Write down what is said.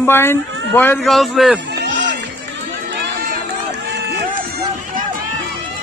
Combined boys girls race.